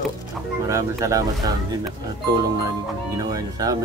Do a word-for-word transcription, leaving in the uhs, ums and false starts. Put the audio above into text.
Maraming salamat sa gina- tulong na ginawa niyo sa amin.